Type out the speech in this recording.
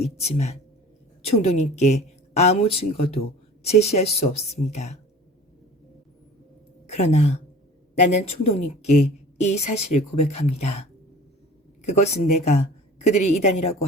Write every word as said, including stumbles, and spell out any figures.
있지만 총독님께 아무 증거도 제시할 수 없습니다. 그러나 나는 총독님께 이 사실을 고백합니다. 그것은 내가 그들이 이단이라고.